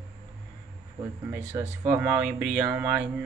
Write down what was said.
Foi, começou a se formar o embrião, mas